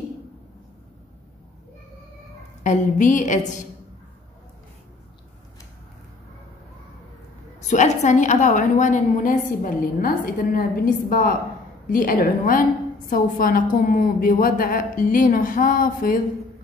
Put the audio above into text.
البيئة. السؤال الثاني، أضع عنوانا مناسبا للنص. إذا بالنسبة للعنوان سوف نقوم بوضع لنحافظ.